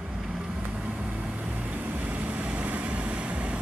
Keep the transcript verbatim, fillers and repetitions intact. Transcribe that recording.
(no speech)